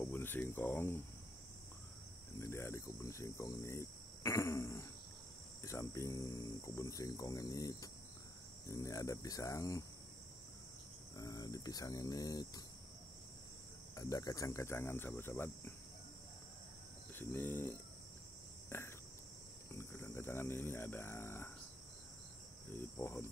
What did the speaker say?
Kebun singkong. Ini dia di kebun singkong ini. Di samping kebun singkong ini ada pisang. Di pisang ini ada kacang-kacangan, sahabat-sahabat. Di sini kacang-kacangan ini ada di pohon.